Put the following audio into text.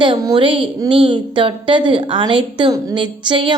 முறை நீ தொட்டது அனைத்தும் நிச்சயம்.